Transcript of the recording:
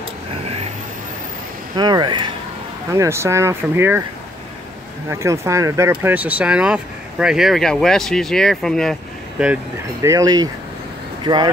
All right, I'm gonna sign off from here. I couldn't find a better place to sign off. Right here, we got Wes. He's here from the Daily Driver.